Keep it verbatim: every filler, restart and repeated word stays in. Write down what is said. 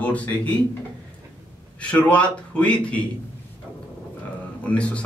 से ही शुरुआत हुई थी उन्नीस सौ।